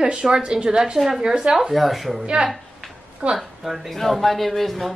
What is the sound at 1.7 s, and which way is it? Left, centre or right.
Speech, centre.